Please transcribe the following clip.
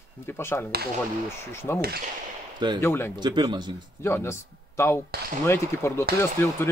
Nu, tai pašalink alkoholį iš namų. Taip. Jau lengviau. Čia pirmas žingsnis. Jo, nes tau nueiti iki parduotuvės, tu jau turi.